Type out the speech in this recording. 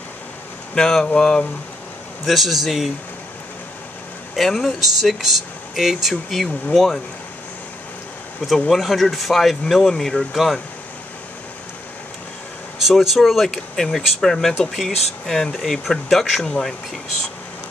Now, this is the M6A2E1 with a 105 millimeter gun. So it's sort of like an experimental piece and a production line piece.